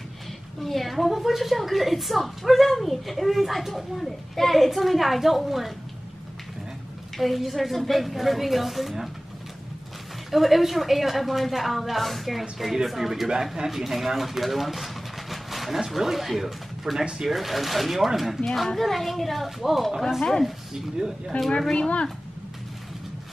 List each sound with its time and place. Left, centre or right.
0.6 s a woman's voice: centre
7.2 s a woman's voice: centre
10.3 s a woman's voice: centre
18.4 s a woman's voice: centre
20.2 s speech: centre
21.5 s speech: centre
21.7 s speech: left